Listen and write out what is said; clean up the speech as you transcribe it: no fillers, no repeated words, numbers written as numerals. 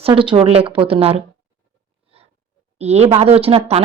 చూడలేకపోతున్నారు. ఏ బాధ వచ్చినా తన.